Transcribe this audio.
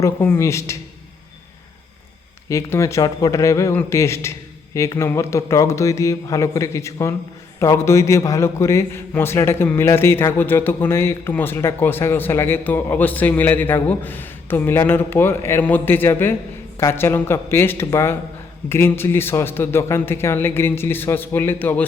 রকম মিক্সড, একদমই চটপট রবে এবং টেস্ট এক নম্বর। তো টক দই দিয়ে ভালো করে কিছুক্ষণ টক দই দিয়ে ভালো করে মশলাটাকে মেলাতেই থাকবো, যতক্ষণ একটু মশলাটা কষা কষা লাগে তো অবশ্যই মেলাতেই থাকবো। তো মেলানোর পর এর মধ্যে যাবে কাঁচা লঙ্কা পেস্ট বা green chilli sauce. তো দোকান থেকে আনলে green chilli sauce বললে তো অবশ্যই।